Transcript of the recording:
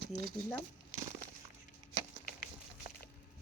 দিয়ে দিলাম।